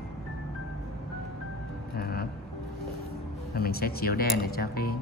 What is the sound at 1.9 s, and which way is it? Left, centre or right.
Vehicle, left.